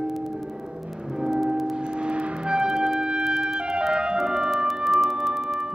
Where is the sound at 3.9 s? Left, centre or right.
Right.